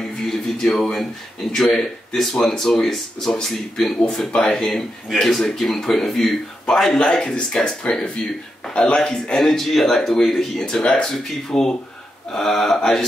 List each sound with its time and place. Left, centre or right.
0.3 s speech: centre
9.4 s speech: centre